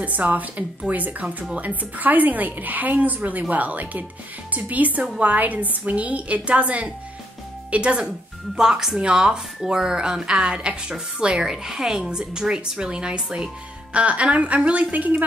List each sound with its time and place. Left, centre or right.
0.0 s a woman's voice: right
8.5 s a woman's voice: centre
11.5 s a woman's voice: centre; by 15.2 s right